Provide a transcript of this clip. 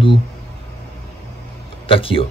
Tá aqui, ó.